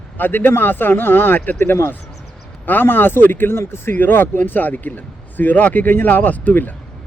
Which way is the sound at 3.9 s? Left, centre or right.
Left.